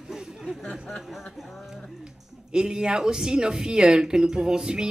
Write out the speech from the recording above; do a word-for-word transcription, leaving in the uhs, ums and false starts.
Il y a aussi nos filleuls que nous pouvons suivre.